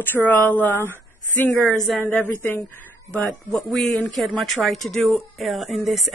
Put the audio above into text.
Cultural singers and everything. But what we in Kedma try to do in this